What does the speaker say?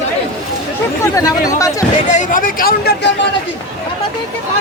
Shoot করবেন, আমাদের বাঁচাবেন। এটা এইভাবে কাউন্টার দেওয়ার মানে কি? আমাদেরকে।